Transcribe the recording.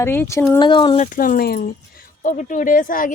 మరీ చిన్నగా ఉన్నట్లు ఉన్నాయండి. ఒక 2 డేస్ ఆగి.